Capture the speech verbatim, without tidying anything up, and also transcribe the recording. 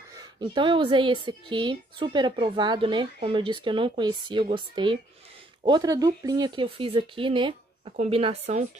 Então, eu usei esse aqui, super aprovado, né? Como eu disse que eu não conhecia, eu gostei. Outra duplinha que eu fiz aqui, né? A combinação.